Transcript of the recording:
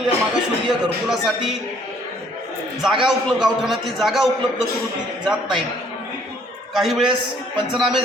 मागासवर्गीय घरकुलासाठी जागा उपलब्ध, गावठाणातली जागा उपलब्ध करून दिली जात नाही. काही वेळेस पंचनामे.